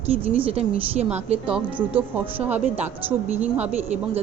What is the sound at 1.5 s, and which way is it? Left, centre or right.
Speech, centre.